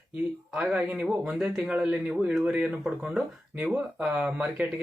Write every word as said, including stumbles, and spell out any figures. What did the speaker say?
ಈ ಹಾಗಾಗಿ ನೀವು ಒಂದೇ ತಿಂಗಳಲ್ಲಿ ನೀವು ಇಳುವರಿಯನ್ನು ಪಡ್ಕೊಂಡು ನೀವು ಮಾರ್ಕೆಟ್ಗೆ.